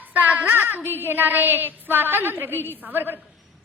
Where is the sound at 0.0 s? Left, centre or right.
Right.